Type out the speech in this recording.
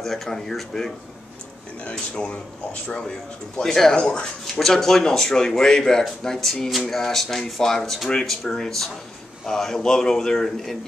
That kind of year's big. And now he's going to Australia. He's going to play some more. Which I played in Australia way back, 1995. It's a great experience. I love it over there, and.